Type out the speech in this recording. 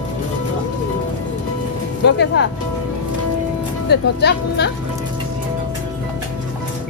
몇 개 사? 근데 더 작나?